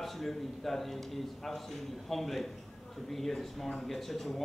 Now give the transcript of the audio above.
Absolutely, that it is absolutely humbling to be here this morning and get such a warm.